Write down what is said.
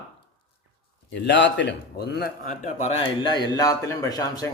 എല്ലാത്തിലും ഒന്ന് പറയാനില്ല, എല്ലാത്തിലും വിഷാംശം.